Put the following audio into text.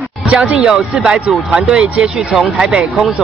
将近有400组团队接续从台北空总。